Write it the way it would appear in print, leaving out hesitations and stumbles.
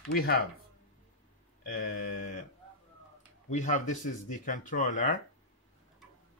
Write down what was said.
We have this is the controller.